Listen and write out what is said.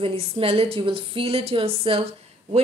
When you smell it, you will feel it yourself.